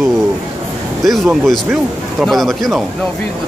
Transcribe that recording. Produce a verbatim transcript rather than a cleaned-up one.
Desde o ano dois mil? Trabalhando não, aqui, não? Não, vi.